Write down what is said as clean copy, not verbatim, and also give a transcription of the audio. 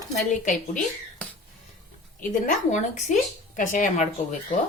ನಲ್ಲಿಕಾಯಿ ಪುಡಿ. ಇದನ್ನು ಒಣಗಿಸಿ ಕಷಾಯ ಮಾಡ್ಕೋಬೇಕು.